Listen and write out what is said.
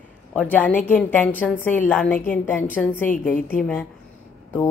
और जाने के इंटेंशन से, लाने के इंटेंशन से ही गई थी मैं। तो।